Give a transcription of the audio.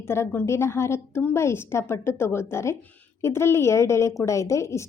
ಈ ಥರ ಗುಂಡಿನ ಹಾರ ತುಂಬ ಇಷ್ಟಪಟ್ಟು ತಗೊಳ್ತಾರೆ. ಇದರಲ್ಲಿ ಎರಡು ಎಳೆ ಕೂಡ ಇದೆ.